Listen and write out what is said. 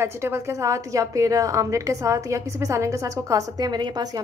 Vegetable के साथ या फिर आमलेट के साथ या किसी भी सालन के साथ इसको खा सकते हैं। मेरे पास यहाँ।